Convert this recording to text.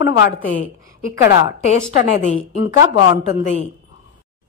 వాడితే ఇక్కడ టేస్ట్ అనేది ఇంకా బాగుంటుంది.